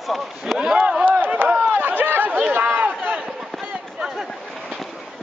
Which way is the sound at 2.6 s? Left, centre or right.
Right.